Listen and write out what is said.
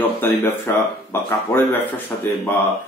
রপ্তানি ব্যবসা বা কাপড়ের ব্যবসার সাথে বা